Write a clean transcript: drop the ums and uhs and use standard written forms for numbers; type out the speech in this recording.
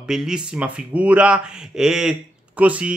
Bellissima figura e così.